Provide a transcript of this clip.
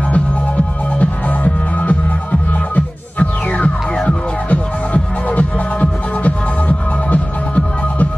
(no speech)